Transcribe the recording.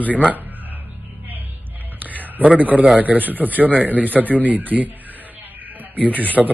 Ma vorrei ricordare che la situazione negli Stati Uniti, io ci sono stato.